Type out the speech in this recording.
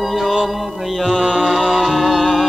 ยมพยา